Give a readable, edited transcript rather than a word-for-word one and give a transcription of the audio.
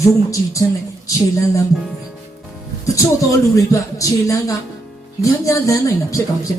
ယုံကြည်ခြင်းနဲ့ခြေလှမ်းလှမ်းဖို့လိုတယ်။တချို့သောလူတွေအတွက်ခြေလှမ်းကများများလှမ်းနိုင်တာဖြစ်ကောင်းဖြစ်။